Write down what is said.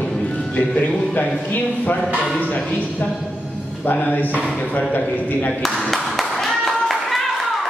Les preguntan quién falta en esa lista, van a decir que falta Cristina Kirchner.